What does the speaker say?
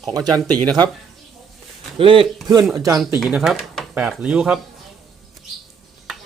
ของอาจารย์ตีนะครับ เลขเพื่อนอาจารย์ตีนะครับ8ริ้วครับ